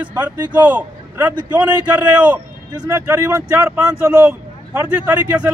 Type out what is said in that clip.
इस भर्ती को रद्द क्यों नहीं कर रहे हो, जिसमें करीबन 400-500 लोग फर्जी तरीके से।